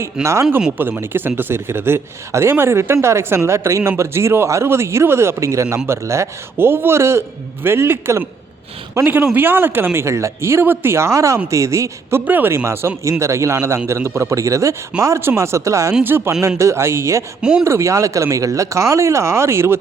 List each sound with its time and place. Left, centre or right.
0.0 s speech: right
12.2 s speech: right
16.0 s speech: right